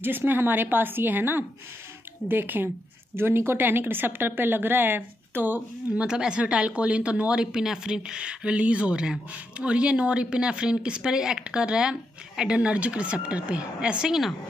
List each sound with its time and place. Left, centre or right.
0.0 s speech: right
5.9 s speech: centre